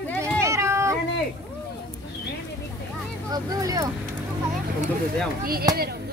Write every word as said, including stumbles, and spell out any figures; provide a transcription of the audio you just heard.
Nene. Obdulio. Obdulio se llama. Sí, Ever.